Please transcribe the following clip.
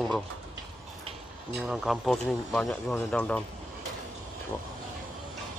Bro. Ini orang kampung sini banyak jual daun-daun. Tengok.